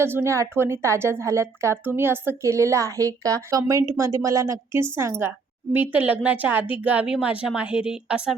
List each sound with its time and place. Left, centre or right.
0.0 s a woman's voice: right
1.8 s speech: right
2.4 s a woman's voice: right
4.7 s a woman's voice: right
5.7 s a woman's voice: right; by 8.4 s centre